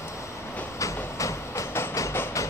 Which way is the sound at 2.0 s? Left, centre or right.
Left.